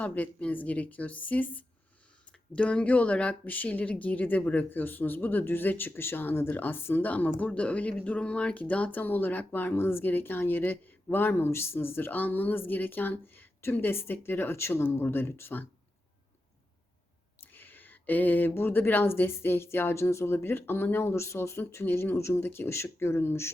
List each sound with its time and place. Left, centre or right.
0.0 s a woman's voice: left
9.7 s speech: left
17.4 s a sound: left
18.5 s speech: left
20.3 s speech: left